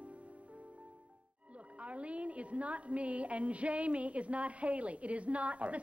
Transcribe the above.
Look, Arlene is not me, and Jamie is not Haley. It is not the